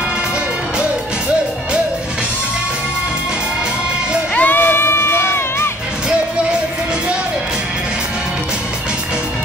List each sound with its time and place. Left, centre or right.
4.4 s crowd: left